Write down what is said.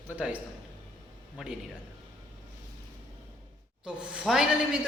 બતાવીશ તમને. મળીએ નિરાંતે. તો ફાઇનલી મિત્રો.